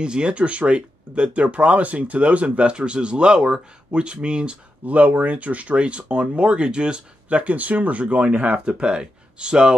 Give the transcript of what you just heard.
The interest rate that they're promising to those investors is lower, which means lower interest rates on mortgages that consumers are going to have to pay. So